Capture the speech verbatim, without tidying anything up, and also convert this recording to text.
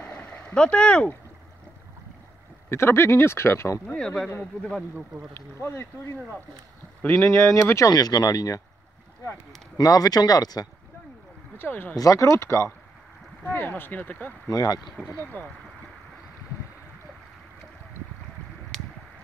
Do tyłu! I te biegi nie skrzeczą. No nie, bo ja go mógł dywanik był, kurwa, takiego. Podejdź tu, linę zapnę. Liny nie, nie wyciągniesz go na linię. Na wyciągarce. Wyciągniesz na Za krótka. Nie, masz kinetyka? No jak? No to dobra.